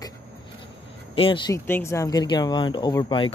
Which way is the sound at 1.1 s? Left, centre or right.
Left.